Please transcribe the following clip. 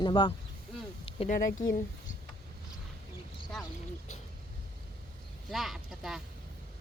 นะบ่ อืม เฮ็ดได้กิน เจ้านั่น ลาบกะ